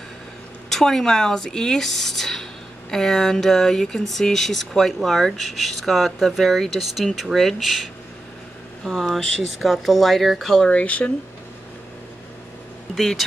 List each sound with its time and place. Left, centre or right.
0.7 s speech: centre
10.7 s speech: left
12.9 s speech: centre